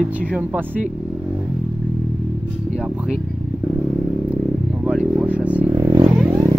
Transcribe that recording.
Les petits jeunes passer. Et après, on va les pouvoir chasser.